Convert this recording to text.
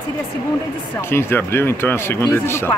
Seria a segunda edição. 15 de abril, então, é a segunda edição.